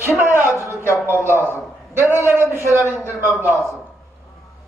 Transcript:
Kime yağcılık yapmam lazım? Nerelere bir şeyler indirmem lazım?